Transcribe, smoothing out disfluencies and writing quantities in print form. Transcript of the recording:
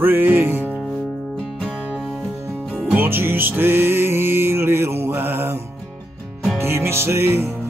Afraid. Won't you stay a little while? Keep me safe.